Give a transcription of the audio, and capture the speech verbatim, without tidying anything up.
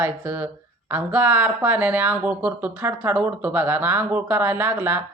करायचं आणि गार पाण्याने आंघोळ करतो, थाडथाड उडतो बघा. आणि आंघोळ करायला लागला.